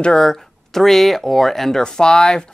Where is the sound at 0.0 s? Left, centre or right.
Left.